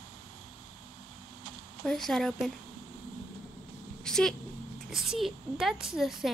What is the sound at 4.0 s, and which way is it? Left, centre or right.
A woman's voice, centre.